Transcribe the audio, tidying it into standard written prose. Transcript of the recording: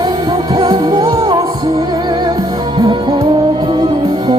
행복한 모습 나 보기를.